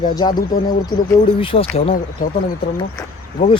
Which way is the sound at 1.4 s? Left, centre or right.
Left.